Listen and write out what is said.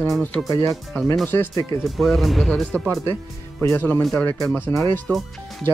Nuestro kayak, al menos este que se puede reemplazar esta parte, pues ya solamente habría que almacenar esto. Ya.